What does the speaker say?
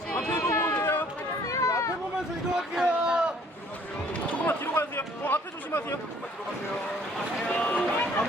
앞에 보고 오세요. 앞에 보면서 이동할게요. 조금만 뒤로 가세요. 앞에 조심하세요. 조금만 뒤로 가세요.